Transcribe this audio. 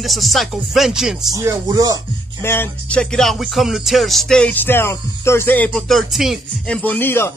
This is Psycho Vengeance. Yeah, what up? Man, check it out. We coming to tear the stage down Thursday, April 13th in Bonita.